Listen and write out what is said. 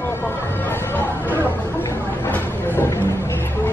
먹어.